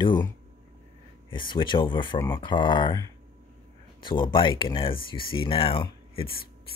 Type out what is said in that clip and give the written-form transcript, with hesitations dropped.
Do is switch over from a car to a bike, and as you see now, it's